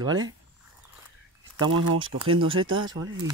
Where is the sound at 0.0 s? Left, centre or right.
Centre.